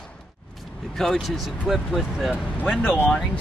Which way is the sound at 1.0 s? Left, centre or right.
Centre.